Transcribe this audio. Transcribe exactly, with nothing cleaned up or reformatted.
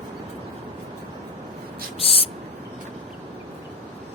Psst.